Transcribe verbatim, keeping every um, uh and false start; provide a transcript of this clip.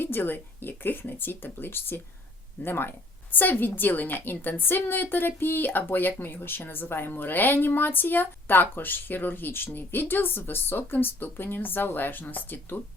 Відділи, яких на цій табличці немає. Це відділення інтенсивної терапії, або, як ми його ще називаємо, реанімація, також хірургічний відділ з високим ступенем залежності. Тут.